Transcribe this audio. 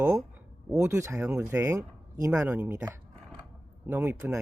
오두 자연군생 2만원입니다. 너무 이쁜 아이.